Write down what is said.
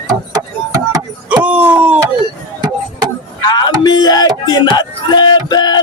ও আমি একদিন রাত্রে।